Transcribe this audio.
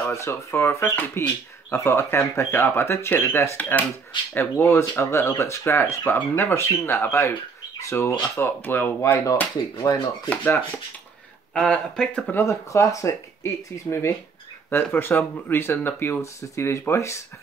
So for 50p, I thought I can pick it up. I did check the disc and it was a little bit scratched, but I've never seen that about. So I thought, well, why not take that? I picked up another classic 80s movie that for some reason appeals to teenage boys.